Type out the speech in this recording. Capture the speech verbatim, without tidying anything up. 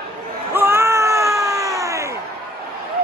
Uy!